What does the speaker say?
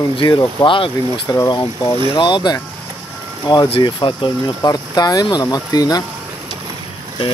Un giro qua, vi mostrerò un po' di robe. Oggi ho fatto il mio part time la mattina.